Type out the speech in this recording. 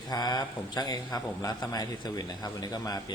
ครับผมช่างเองครับผมร้านสมัยทีสวินนะครับ วันนี้ก็มาเปลี่ยน